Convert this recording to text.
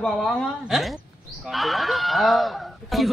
बाबा वहाँ। हैं? गांडू बाबा? हाँ।